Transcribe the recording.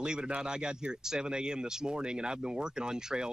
Believe it or not, I got here at 7 a.m. this morning, and I've been working on trails.